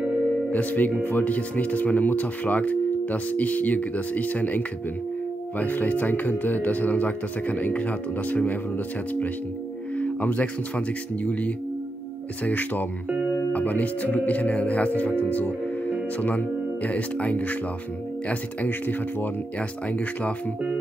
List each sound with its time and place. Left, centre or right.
0.5 s speech: left
9.9 s music: left
11.2 s speech: left